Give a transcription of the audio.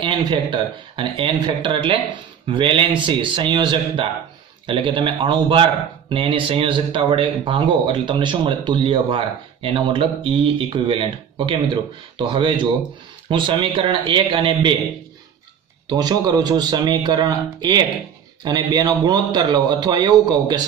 N factor, અને N factor એટલે valency, સંયોજકતા. એટલે કે તમે અણુભાર ને એની સંયોજકતા વડે ભાંગો એટલે તમને શું મળે? તુલ્ય ભાર. એનો મતલબ ઈ ઇક્વિવેલન્ટ. ઓકે મિત્રો, તો હવે જો હું સમીકરણ 1 અને 2, તો હું શું કરું છું? સમીકરણ 1 અને 2 નો ગુણોત્તર લઉં અથવા એવું કહું કે